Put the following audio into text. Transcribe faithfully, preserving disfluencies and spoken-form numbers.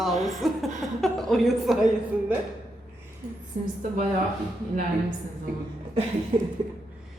Sağ olsun. Oyun sayesinde. Sims'te bayağı ilerlemişsiniz ama.